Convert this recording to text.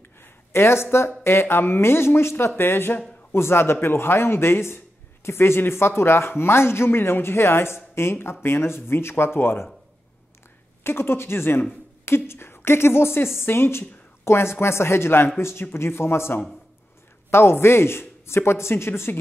Esta é a mesma estratégia usada pelo Ryan Deiss, que fez ele faturar mais de R$ 1 milhão em apenas 24 horas. O que que eu estou te dizendo? O que que você sente com essa headline, com esse tipo de informação? Talvez você pode ter sentido o seguinte.